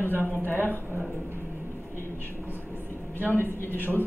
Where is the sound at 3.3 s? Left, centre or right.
Left.